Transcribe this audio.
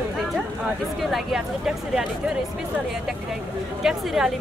हुँदैछ। त्यसकै लागि आज ट्याक्सी र्याली थियो र स्पेसल यहाँ ट्याक्सी र्याली।